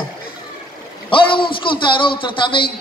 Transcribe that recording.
Ora, vou-vos contar outra também.